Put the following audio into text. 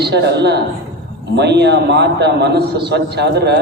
ಮನುಷ್ಯರಲ್ಲ, ಮೈಯ ಮಾತ ಮನಸ್ಸು ಸ್ವಚ್ಛ ಆದ್ರ.